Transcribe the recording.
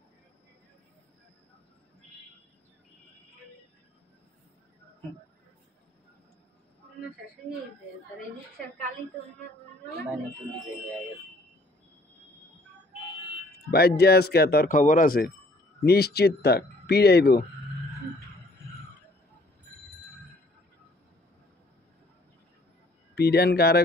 শেষ হয়ে গেছে তোর এই রিক্সার কালি তো অন্য। নতুন ডিজাইন হয়ে গেছে। বাইর যা আজকে, তোর খবর আছে, নিশ্চিত থাক, পিড়াইব। পিড়ান কারে।